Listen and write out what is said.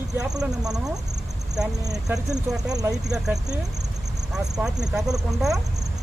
ఈ గ్యాప్లను మనం దాన్ని కరిచిన చోట లైట్గా కట్టి ఆ స్పాట్ని కదలకుండా.